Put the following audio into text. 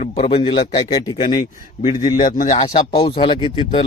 परभणी जिल्ह्यात काय काय ठिकाणी, बीड जिल्ह्यात म्हणजे असा पाऊस झाला की तिथं.